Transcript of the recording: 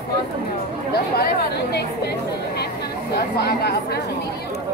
That's why I got a.